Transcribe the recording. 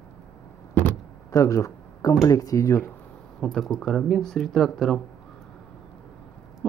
Также в комплекте идет вот такой карабин с ретрактором.